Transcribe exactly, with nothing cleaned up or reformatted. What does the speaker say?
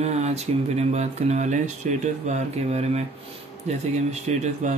आज की वीडियो में बात करने वाले हैं स्टेटस बार के बारे में। जैसे कि हम स्टेटस बार।